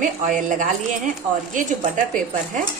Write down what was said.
में ऑयल लगा लिए हैं और ये जो बटर पेपर है।